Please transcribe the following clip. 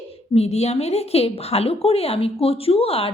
মিডিয়ামে রেখে ভালো করে আমি কচু আর